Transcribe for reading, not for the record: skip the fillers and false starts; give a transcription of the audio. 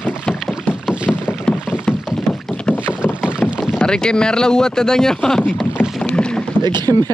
අර එකෙන් මැරලා ඌවත් ඇදන් යපන්. එකෙන්.